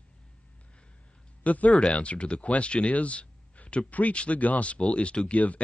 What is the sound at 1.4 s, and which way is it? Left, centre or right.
Speech, left.